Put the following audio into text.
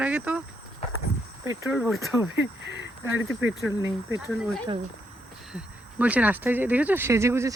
আগে তো পেট্রোল ভরতে হবে, গাড়িতে পেট্রোল নেই, পেট্রোল ভরতে হবে। বলছে রাস্তায় যে দেখেছো সেজে গুজে।